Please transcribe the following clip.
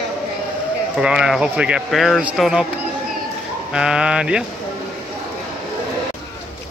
We're going to hopefully get bears done up, and yeah.